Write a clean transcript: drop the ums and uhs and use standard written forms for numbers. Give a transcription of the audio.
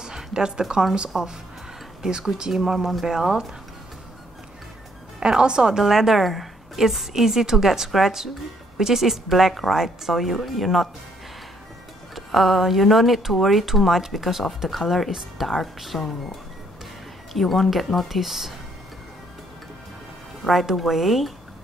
That's the cons of this Gucci Marmont belt. And also the leather, it's easy to get scratched, which is black, right? So you no need to worry too much because of the color is dark, so you won't get noticed right away.